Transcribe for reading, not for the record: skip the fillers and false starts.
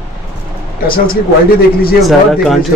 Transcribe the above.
Tassels की quality देख लीजिए, वर्क देख सारा काम। लीजिए।